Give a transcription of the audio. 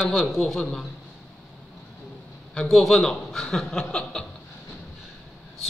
样会很过分吗？很过分哦。